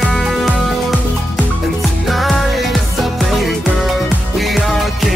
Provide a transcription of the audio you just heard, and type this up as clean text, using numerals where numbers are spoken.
And tonight is our playground. We are.